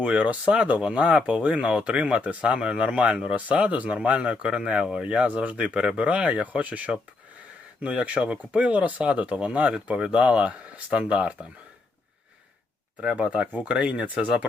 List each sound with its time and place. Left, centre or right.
0.0 s speech: right
3.7 s speech: right
13.7 s speech: right